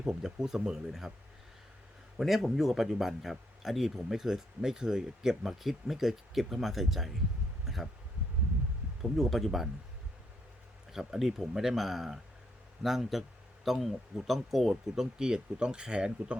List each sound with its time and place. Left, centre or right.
0.1 s speech: centre
2.1 s speech: centre
7.6 s a sound: centre
9.0 s speech: centre
10.9 s speech: centre
15.2 s speech: centre